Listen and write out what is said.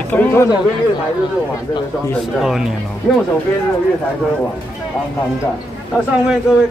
左手边月台就是往这个双城站， 12年了。右手边这个月台就是往安康站。那上面各位。